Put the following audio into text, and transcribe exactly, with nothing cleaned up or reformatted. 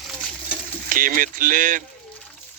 Kimitli.